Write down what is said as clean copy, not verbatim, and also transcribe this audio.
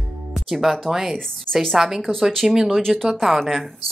Que batom é esse? Vocês sabem que eu sou time nude total, né?